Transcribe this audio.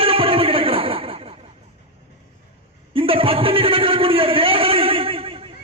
பட்டினி கிடக்கிறார். இந்த பட்டினி கிடக்கக்கூடிய வேதனை.